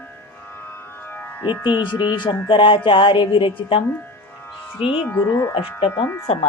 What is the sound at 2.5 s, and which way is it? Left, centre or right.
Music, left.